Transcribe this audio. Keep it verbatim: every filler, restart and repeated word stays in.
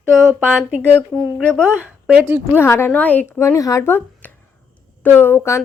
তো পা দিকে কুকড়েবো, পেট একটু হাঁটা নয়, একটুখানি হাঁটবো। তো ওখান।